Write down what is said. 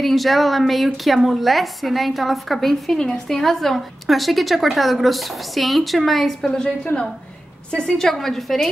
Berinjela, ela meio que amolece, né? Então ela fica bem fininha. Você tem razão. Eu achei que tinha cortado grosso o suficiente, mas pelo jeito não. Você sentiu alguma diferença?